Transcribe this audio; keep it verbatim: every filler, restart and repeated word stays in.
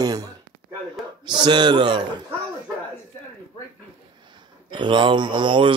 Said, uh, I'm, I'm always.